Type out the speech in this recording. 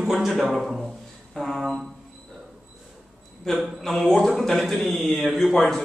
கொஞ்சம் டெவலப் பண்ணுவோம். இப்போ நம்ம ஒவ்வொருத்தருக்கும் தனித்தனி வியூ பாயிண்ட்ஸ்.